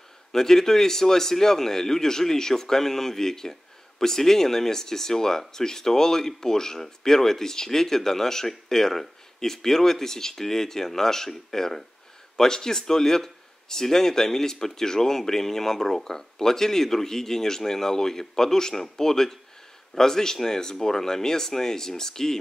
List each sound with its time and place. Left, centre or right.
0.3 s speech: centre